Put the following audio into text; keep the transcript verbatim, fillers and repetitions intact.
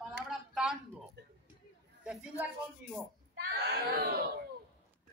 Palabra tango. Decidla conmigo. Tango.